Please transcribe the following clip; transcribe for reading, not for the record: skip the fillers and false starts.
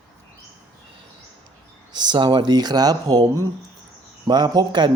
สวัสดีครับผม มาพบกัน